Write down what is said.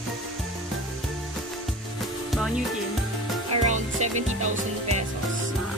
Bao nhiêu tiền? Around 70,000 pesos.